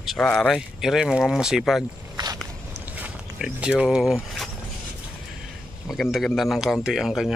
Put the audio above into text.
Saka aray, ire mukhang masipag. Medyo maganda-ganda ng kaunti ang kanyang.